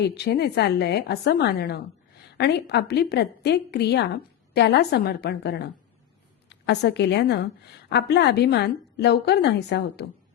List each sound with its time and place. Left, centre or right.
0.0 s a woman's voice: left